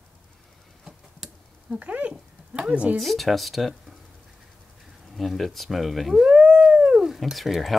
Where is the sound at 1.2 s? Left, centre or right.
Centre.